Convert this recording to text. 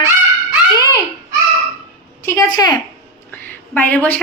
কি ঠিক আছে, বাইরে বসে।